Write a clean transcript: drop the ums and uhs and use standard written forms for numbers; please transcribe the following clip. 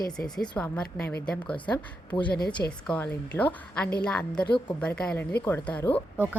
చేసేసి స్వామివారికి నైవేద్యం కోసం పూజ అనేది చేసుకోవాలి ఇంట్లో. అండ్ ఇలా అందరూ కొబ్బరికాయలు అనేది కొడతారు. ఒక